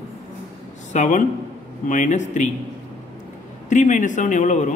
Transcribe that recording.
7 minus 3. 3 minus 7 எவ்வளோ வரும்?